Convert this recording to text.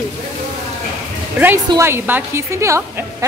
Rice huwa ibaki, si ndio?